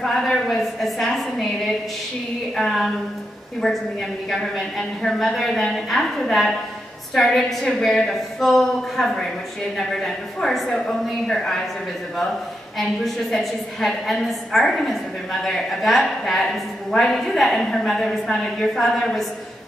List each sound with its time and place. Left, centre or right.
0.0 s a woman's voice: centre
4.3 s a woman's voice: centre
12.7 s a woman's voice: centre